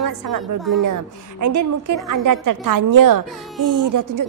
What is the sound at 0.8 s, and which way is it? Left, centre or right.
A woman's voice, right.